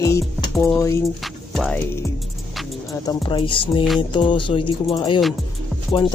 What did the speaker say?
8.5. At ang price nito, so hindi ko ayun,